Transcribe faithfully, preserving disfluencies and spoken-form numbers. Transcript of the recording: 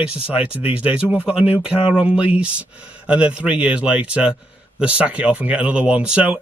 Society these days. Oh, I've got a new car on lease. And then three years later, they sack it off and get another one. So.